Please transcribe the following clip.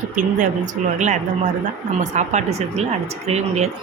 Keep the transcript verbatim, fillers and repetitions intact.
பிந்து அப்படின்னு சொல்லுவாங்கள்ல, அந்த மாதிரி தான் நம்ம சாப்பாட்டு விஷயத்தில் அடிச்சுக்கவே முடியாது.